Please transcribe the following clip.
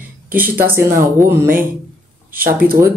Ki chita se nan Women, chapitre.